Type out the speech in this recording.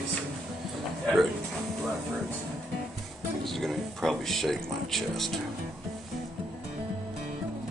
Great. This is going to probably shake my chest.